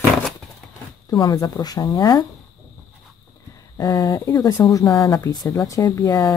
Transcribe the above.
Tu mamy zaproszenie. I tutaj są różne napisy dla Ciebie.